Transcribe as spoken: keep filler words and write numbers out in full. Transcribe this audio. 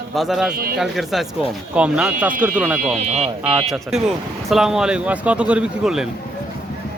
বাজার আজ কালকের সাইজ কম। কম না, চাষ করে তুলনা কম। হয়। আচ্ছা আচ্ছা। আসসালামু আলাইকুম। আজ কত করে বিক্রি করলেন?